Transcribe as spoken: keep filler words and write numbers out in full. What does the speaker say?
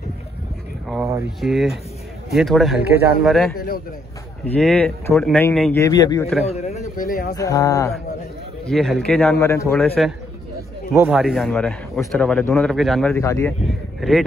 और ये ये थोड़े हल्के जानवर हैं, ये थोड़े नहीं नहीं ये भी अभी उतरे। हाँ ये हल्के जानवर हैं थोड़े से, वो भारी जानवर है उस तरफ वाले। दोनों तरफ के जानवर दिखा दिए। रेट।